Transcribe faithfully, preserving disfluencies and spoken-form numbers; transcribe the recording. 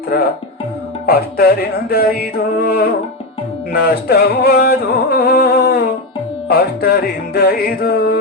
ಅಷ್ಟರಿಂದ ಇದು ನಷ್ಟವದು, ಅಷ್ಟರಿಂದ ಇದು.